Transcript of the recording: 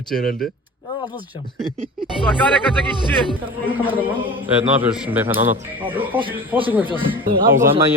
Herhalde. Ben altıma sıçacağım. Sakarya kaçak işçi. Kamerada mı? Evet, ne yapıyoruz şimdi beyefendi, anlat. Abi post çekim yapacağız. O zaman ben